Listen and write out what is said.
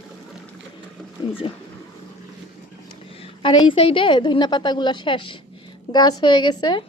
এই যে, আর এই সাইডে ধনিয়া পাতাগুলো শেষ, গাছ হয়ে গেছে।